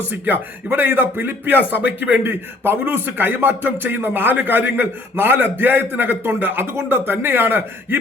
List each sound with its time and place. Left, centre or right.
0.1 s a man's voice: right